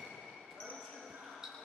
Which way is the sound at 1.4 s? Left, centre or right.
Centre.